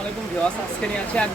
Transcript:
আলাইকুম ভিউয়ার্স, আজকে নিয়ে আছি।